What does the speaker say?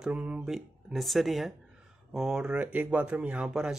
Bathroom भी necessary है और एक बाथरूम यहाँ पर आ।